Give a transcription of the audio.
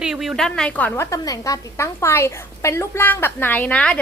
รีวิวด้านในก่อนว่าตำแหน่งการติดตั้งไฟเป็นรูปร่างแบบไหนนะ